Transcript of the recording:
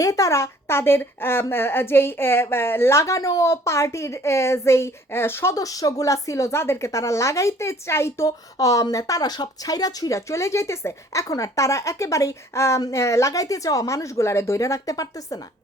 নেতারা তাদের যেই লাগানো পার্টির যেই সদস্যগুলা ছিল, যাদেরকে তারা লাগাইতে চাইতো, তারা সব ছাইরা ছুইরা চলে যাইতেছে। এখন আর তারা একেবারেই লাগাইতে চাওয়া মানুষগুলারে ধরে রাখতে পারতেছে না।